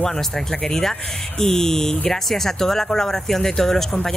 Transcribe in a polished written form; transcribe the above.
Nuestra isla querida, y gracias a toda la colaboración de todos los compañeros.